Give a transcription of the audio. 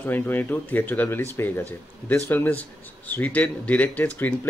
2022 theatrical release পেয়ে গেছে। This film is written, directed, screenplay.